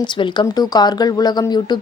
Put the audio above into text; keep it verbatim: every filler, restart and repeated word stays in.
Welcome to கார்கள் உலகம் YouTube.